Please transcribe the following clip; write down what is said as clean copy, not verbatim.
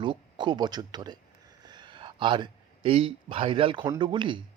লক্ষ বছর ধরে। আর এই ভাইরাল খণ্ডগুলি